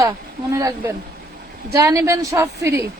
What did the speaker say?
মনে রাখবেন, যা নেবেন সব ফ্রি।